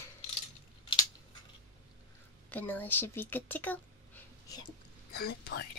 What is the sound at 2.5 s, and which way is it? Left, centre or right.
Speech, centre.